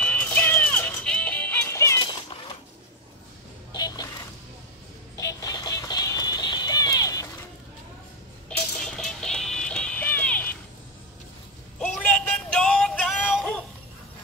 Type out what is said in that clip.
Who let the dogs out?